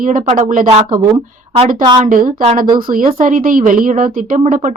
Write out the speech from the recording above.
வெளியிடப்பட உள்ளதாகவும், அடுத்த ஆண்டு தனது சுயசரிதை வெளியிட திட்டமிடப்பட்டுள்ளதாகவும்.